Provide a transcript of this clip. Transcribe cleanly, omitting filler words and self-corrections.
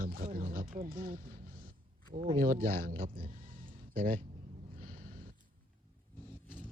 ามครับพี่น้องครับ ต้นดู โอ้มีรถยางครับนี่ ใช่ไหม